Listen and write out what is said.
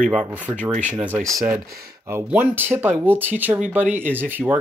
About refrigeration, as I said. One tip I will teach everybody is if you are